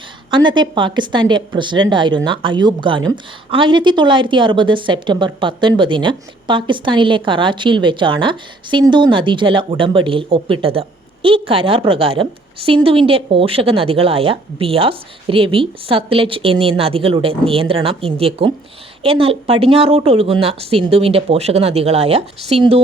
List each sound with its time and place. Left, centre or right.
0.3 s a woman's voice: centre